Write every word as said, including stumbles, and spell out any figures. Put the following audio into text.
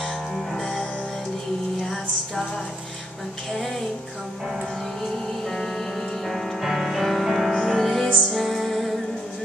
A melody I start but can't complete. Listen.